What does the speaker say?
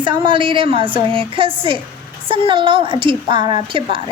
ဆောင်းပါးလေးထဲမှာဆိုရင်ခက်ဆစ်12လုံးအထိပါတာဖြစ်ပါတယ်။